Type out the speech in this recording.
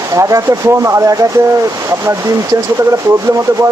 এক হাতে ফোন আর এক হাতে আপনার ডিম চেঞ্জ করতে গেলে প্রবলেম হতে পারে।